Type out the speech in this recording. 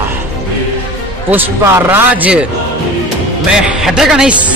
पुष्पा राज, मैं हटेगा नहीं।